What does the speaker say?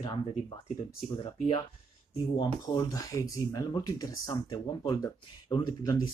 Grande dibattito in psicoterapia di Wampold e Simmel, molto interessante. Wampold è uno dei più grandi